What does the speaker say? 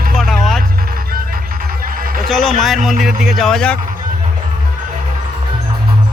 কটা আওয়াজ। তো চলো মায়ের মন্দিরের দিকে যাওয়া যাক।